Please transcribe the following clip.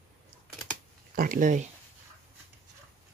ตัดเลย